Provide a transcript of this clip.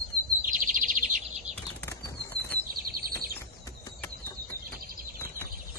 (no speech)